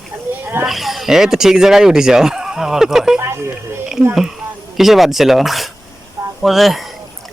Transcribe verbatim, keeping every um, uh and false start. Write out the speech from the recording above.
এই তো ঠিক জায়গায় উঠেছ। কিসে বাদ ছিল? ও যে।